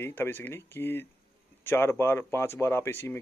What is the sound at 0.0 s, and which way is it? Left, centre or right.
Speech, left.